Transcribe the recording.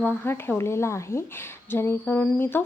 हा ठेवलेला आहे, जेणेकरून मी तो.